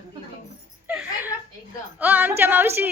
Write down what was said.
ओ आमच्या मावशी.